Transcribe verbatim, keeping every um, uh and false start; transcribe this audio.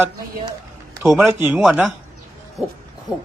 ไม่เยอะ ถูกมาได้กี่งวดนะ หกหก